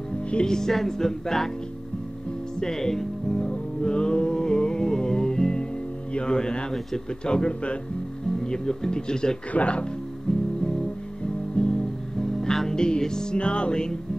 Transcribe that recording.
He sends them back, saying, "Oh, you're an amateur photographer, and your pictures are crap." Andy is snarling.